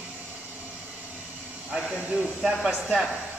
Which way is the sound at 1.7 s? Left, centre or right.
Right.